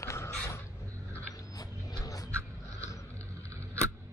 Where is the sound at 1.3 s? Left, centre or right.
Left.